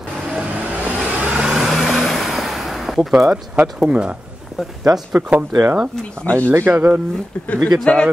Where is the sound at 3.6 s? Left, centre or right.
Centre.